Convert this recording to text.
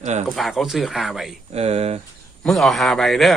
ก็ฝากเขาซื้อ5 ใบ เออ มึงเอา5 ใบเด้อ